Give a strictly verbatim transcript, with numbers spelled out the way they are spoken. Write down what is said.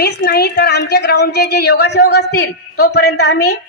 मीच नाही तर आमच्या ग्राउंडचे जे योगासेवक असतील तोपर्यंत आम्ही.